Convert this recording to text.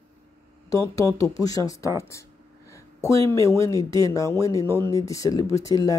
Don turn to push and start. Queen May when e dey na when e no need the celebrity life.